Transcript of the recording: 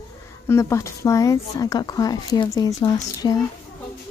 And the butterflies, I got quite a few of these last year.